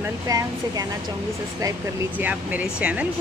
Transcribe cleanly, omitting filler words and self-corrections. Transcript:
Channel पे आए उनसे कहना चाहूँगी सब्सक्राइब कर लीजिए आप मेरे चैनल को।